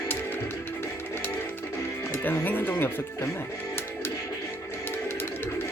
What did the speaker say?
일단은 횡운동이 없었기 때문에.